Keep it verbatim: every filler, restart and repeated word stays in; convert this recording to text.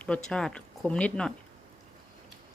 รสชาติขมนิดหน่อย